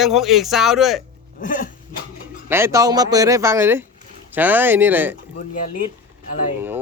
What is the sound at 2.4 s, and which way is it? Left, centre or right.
A man's voice, centre.